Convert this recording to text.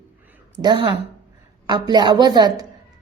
10. आपल्या आवाजात.